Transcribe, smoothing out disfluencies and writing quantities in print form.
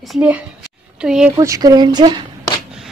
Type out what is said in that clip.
इसलिए। तो ये कुछ क्रेन्स है।